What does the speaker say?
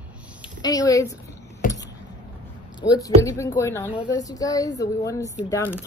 Anyways, what's really been going on with us, you guys, that we wanted to sit down and